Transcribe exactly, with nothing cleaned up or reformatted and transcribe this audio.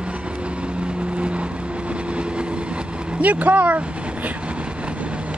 New car.